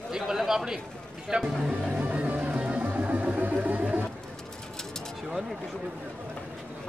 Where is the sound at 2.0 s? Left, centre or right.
Right.